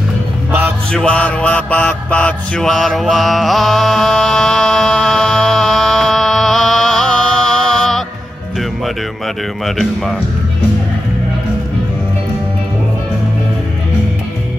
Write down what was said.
Bak shuarwa, bak bak shuarwa. Duma duma duma duma.